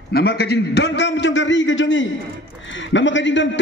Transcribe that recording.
Namar ka jingdonkam jong ka ri ka jong ngi. Namar ka jingdonkam.